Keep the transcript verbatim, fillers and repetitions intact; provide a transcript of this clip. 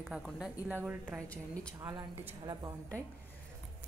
కాకుండా ఇలా కూడా ట్రై చేయండి, చాలా అంటే చాలా బాగుంటాయి.